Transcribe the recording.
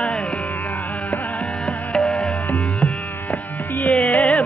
ये।